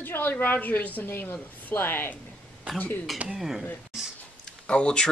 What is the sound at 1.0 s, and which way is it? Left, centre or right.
Speech, left.